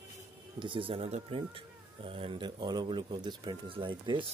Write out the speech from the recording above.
This is another print, and all over look of this print is like this.